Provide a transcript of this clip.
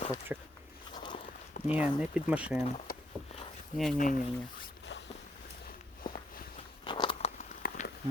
Топчик. Ні, не під машину. Ні, ні, ні, ні.